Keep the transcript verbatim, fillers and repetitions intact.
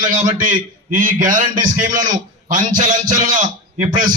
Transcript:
కాబట్టి ఈ గ్యారంటీ స్కీమ్లను అంచెలంచెలుగా ఇప్పుడే.